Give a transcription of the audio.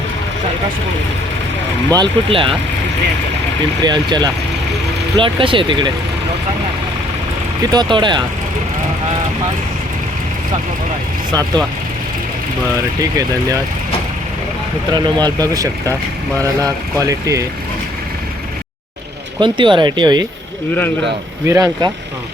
माल कुठला आहे हा? पिंपरी अंचला. प्लॉट कसे आहे तिकडे? कितवा तोडा आहे हा? सातवा. बरं, ठीक आहे, धन्यवाद. मित्रांनो, माल बघू शकता, मालाला क्वालिटी आहे. कोणती व्हरायटी होई? विरांका.